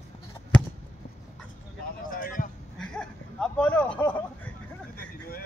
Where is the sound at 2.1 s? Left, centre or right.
Left.